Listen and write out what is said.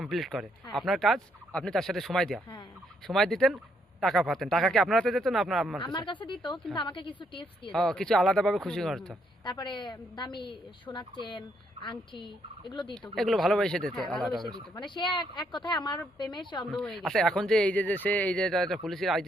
Complete করে। হ্যাঁ। আপনার কাজ আপনি তার সাথে সময় দেওয়া। হ্যাঁ। সময় দিতেন, টাকা পাতেন। টাকা কি আপনার হাতে দিত না আপনার আম্মার কাছে? আমার কাছে দিত, কিন্তু আমাকে কিছু টিপস দিয়ে দিত। ও, কিছু আলাদাভাবে খুশি করতো। তারপরে দামি সোনার চেন, আংটি এগুলো দিত কিন্তু। এগুলো ভালোবেসে দিত। আলাদা। হ্যাঁ, ভালোবেসে দিত। মানে সে এক কথায় আমার প্রেমে সে অন্ধ হয়ে গেছে। আচ্ছা, এখন যে এই যে সে এই যে এটা পুলিশের।